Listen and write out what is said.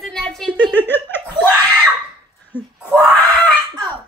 In that chimney. Quack! Quack! Oh.